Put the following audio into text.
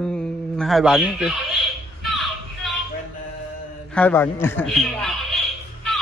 Hai bánh. Hai bánh.